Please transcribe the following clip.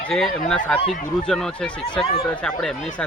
જે એમના સાથી ગુરુજનો છે, શિક્ષક મિત્ર છે, આપણે એમની સાથે.